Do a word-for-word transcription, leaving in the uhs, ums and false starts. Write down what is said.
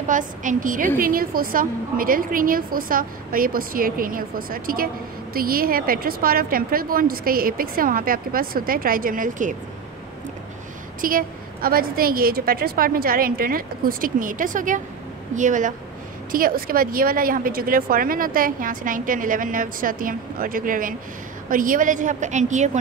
पास anterior cranial fossa, middle cranial fossa और ये posterior cranial fossa, ठीक है। तो ये है petrous part of temporal bone जिसका ये एपेक्स है, वहाँ पे आपके पास होता है ट्राइजेमिनल केव, ठीक है। अब आ जाते हैं ये जो पेट्रस पार्ट में जा रहा है internal acoustic meatus हो गया ये वाला, ठीक है। उसके बाद ये वाला यहाँ पे जुगुलर फोरामेन होता है, यहाँ से nine ten eleven nerves जाती हैं और जुगुलर when. और ये वाला जो है आपका एंटीरियर।